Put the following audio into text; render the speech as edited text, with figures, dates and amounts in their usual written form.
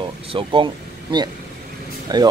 手工面，还有。